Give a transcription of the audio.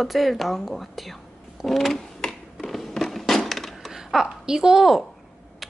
제일 나은 것 같아요. 아, 이거!